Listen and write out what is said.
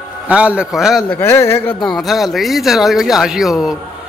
हाल देखो, हाल देखो, हे एकरा दांत, हाल देखो, ई चेहरा देखो क्या हंसी हो।